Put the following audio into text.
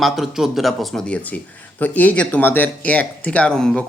মাত্র 14টা প্রশ্ন দিয়েছি। তো এই যে তোমাদের 1 থেকে আরম্ভ।